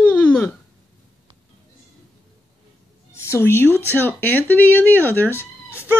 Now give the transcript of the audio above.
So you tell Anthony and the others.